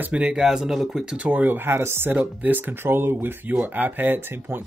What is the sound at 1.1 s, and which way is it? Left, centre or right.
Speech, right.